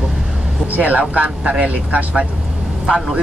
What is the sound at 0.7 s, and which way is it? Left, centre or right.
Speech, right.